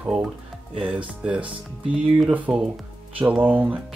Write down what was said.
Pulled is this beautiful Geelong.